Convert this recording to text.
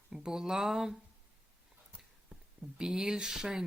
Була більше,